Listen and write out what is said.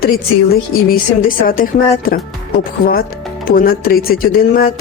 3,8 метра, обхват понад 31 метр.